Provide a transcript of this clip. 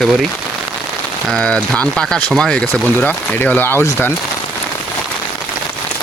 বড়ি। ধান পাকার সময় হয়ে গেছে বন্ধুরা। এটি হলো আউশ ধান।